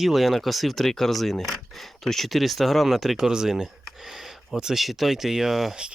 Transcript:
Діло я накосив три корзини. Тобто 400 грам на три корзини. Оце считайте, я.